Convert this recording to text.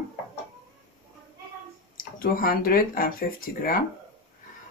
250 جرام.